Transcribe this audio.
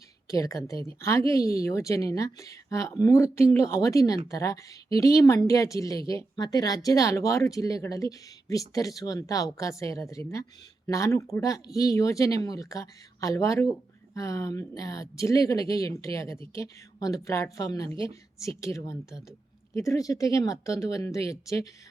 ಕೇಳ್ಕೊತ ಇದ್ದೀನಿ. ಹಾಗೆ ಈ ಯೋಜನೆನ 3 ತಿಂಗಳು ಅವಧಿ ನಂತರ ಇಡೀ ಮಂಡ್ಯ ಜಿಲ್ಲೆಗೆ ಮತ್ತು ರಾಜ್ಯದ ಹಲವಾರು ಜಿಲ್ಲೆಗಳಲ್ಲಿ ವಿಸ್ತರಿಸುವಂಥ ಅವಕಾಶ ಇರೋದ್ರಿಂದ ನಾನು ಕೂಡ ಈ ಯೋಜನೆ ಮೂಲಕ ಹಲವಾರು ಜಿಲ್ಲೆಗಳಿಗೆ ಎಂಟ್ರಿ ಆಗೋದಕ್ಕೆ ಒಂದು ಪ್ಲ್ಯಾಟ್ಫಾರ್ಮ್ ನನಗೆ ಸಿಕ್ಕಿರುವಂಥದ್ದು. ಇದ್ರ ಜೊತೆಗೆ ಮತ್ತೊಂದು ಒಂದು ಹೆಜ್ಜೆ.